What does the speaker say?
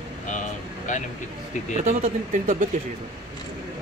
काय नेमकी स्थिती आहे? प्रथमतः त्यांची तब्येत कशी आहे सर?